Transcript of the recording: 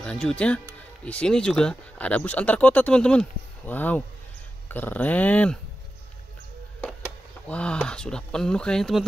Selanjutnya, di sini juga ada bus antar kota teman-teman. Wow, keren. Wah, sudah penuh kayaknya teman-teman.